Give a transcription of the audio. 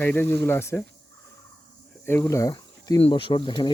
সাইডে যেগুলো আছে এগুলা 3 বছর। দেখেন।